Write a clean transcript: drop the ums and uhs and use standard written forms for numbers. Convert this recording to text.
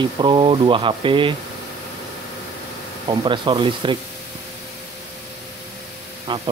Pro 2 HP kompresor listrik atau